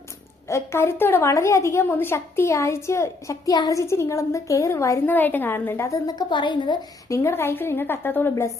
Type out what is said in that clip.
കരുത്തോടെ വളരെയധികം ഒന്ന് ശക്തി ആർജിച്ച് നിങ്ങളൊന്ന് കയറി വരുന്നതായിട്ട് കാണുന്നുണ്ട്. അതെന്നൊക്കെ പറയുന്നത് നിങ്ങളുടെ ലൈഫിൽ നിങ്ങൾക്ക് അത്രത്തോളം.